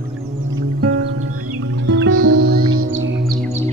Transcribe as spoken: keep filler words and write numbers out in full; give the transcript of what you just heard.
(no speech)